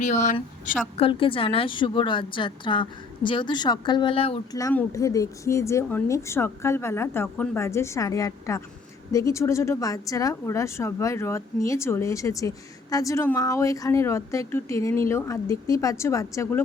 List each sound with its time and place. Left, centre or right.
0.0 s a woman's voice: left; by 16.6 s centre